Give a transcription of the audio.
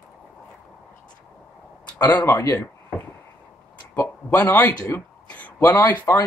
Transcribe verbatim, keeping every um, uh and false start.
I don't know about you, but when I do, when I find